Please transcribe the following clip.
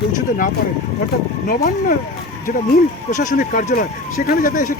পৌঁছতে না পারে, অর্থাৎ নবান্ন যেটা মূল প্রশাসনিক কার্যালয় সেখানে যাতে এসে।